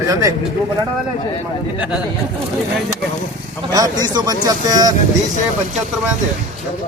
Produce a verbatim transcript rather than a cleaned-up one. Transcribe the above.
या तीनशे पंच्याहत्तर, तीनशे पंच्याहत्तर रुपये.